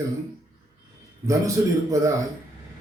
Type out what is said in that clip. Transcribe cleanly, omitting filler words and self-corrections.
தனுசில் இருப்பதால்.